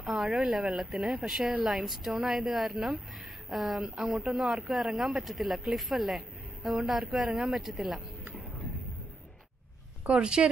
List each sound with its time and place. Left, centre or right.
0.1 s a woman's voice: centre
7.2 s speech: centre
7.5 s speech: centre
10.0 s speech: centre